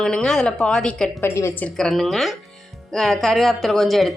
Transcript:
அதில் பாதி கட் பண்ணி வச்சுருக்கிறேனுங்க. கருவேப்பிலை கொஞ்சம் எடுத்து.